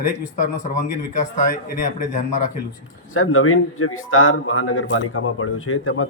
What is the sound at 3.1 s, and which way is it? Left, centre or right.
A man's voice, left.